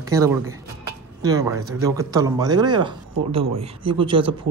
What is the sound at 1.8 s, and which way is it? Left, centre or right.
A woman's voice, centre.